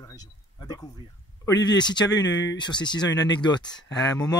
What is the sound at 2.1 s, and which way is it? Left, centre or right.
Speech, left.